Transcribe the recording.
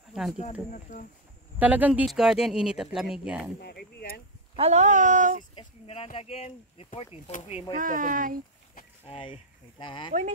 Nandito. Talagang this garden, init at lamig yan. Mga kaibigan, Hello! this is SP Miranda again, reporting for WMOFW. Hi! Ay, wait lang ha. Uy, may